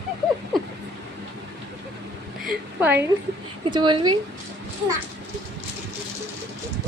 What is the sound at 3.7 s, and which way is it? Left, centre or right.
Speech, centre.